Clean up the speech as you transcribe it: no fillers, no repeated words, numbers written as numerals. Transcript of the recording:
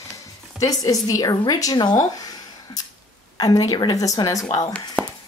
This is the original. I'm gonna get rid of this one as well.